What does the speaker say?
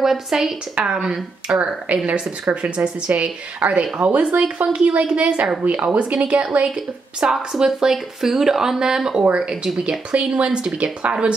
Website, or in their subscriptions, I should say. Are they always like funky like this? Are we always gonna get like socks with like food on them, or do we get plain ones? Do we get plaid ones?